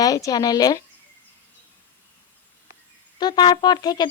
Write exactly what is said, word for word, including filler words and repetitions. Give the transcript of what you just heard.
চ্যানেলের। তো তারপর থেকে।